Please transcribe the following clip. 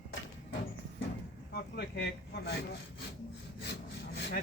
ทอดกล้วยแขกทอดอะไรก็เอามาใช้